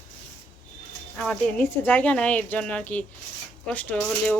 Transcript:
আমাদের নিচে জায়গা নাই, এর জন্য আর কি কষ্ট হলেও।